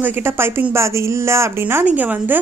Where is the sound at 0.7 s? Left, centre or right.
Right.